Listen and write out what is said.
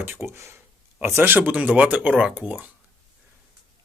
А це ще будемо давати оракула.